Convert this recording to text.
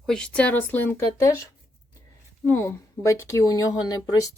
Хоч ця рослинка теж, ну, батьки у нього не прості.